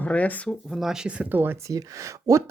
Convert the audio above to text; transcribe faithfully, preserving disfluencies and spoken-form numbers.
Прогресу в нашій ситуації. От.